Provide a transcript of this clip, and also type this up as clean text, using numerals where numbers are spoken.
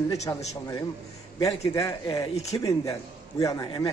Çalışanıyım. Belki de 2000'den bu yana emek.